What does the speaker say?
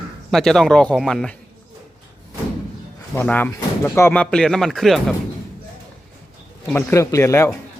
น่าจะต้องรอของมันนะ หม้อน้ำแล้วก็มาเปลี่ยนน้ำมันเครื่องครับ น้ำมันเครื่องเปลี่ยนแล้ว